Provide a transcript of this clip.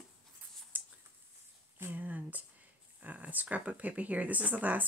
And scrapbook paper here. This is the last